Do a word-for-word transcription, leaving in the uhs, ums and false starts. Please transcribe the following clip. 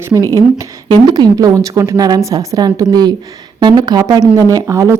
లక్ష్మిని ఎందుకు ఇంట్లో ఉంచుకుంటున్నారని సహస్ర అంటుంది. నన్ను కాపాడిందనే ఆలోచన.